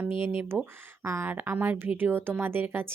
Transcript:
নামিয়ে নেব। আর আমার ভিডিও তোমাদের কাছে।